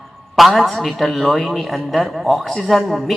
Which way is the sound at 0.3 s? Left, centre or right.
Centre.